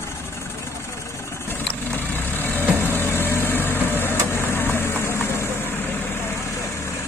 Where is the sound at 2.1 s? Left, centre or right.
Left.